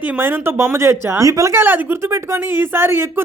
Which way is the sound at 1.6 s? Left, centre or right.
Right.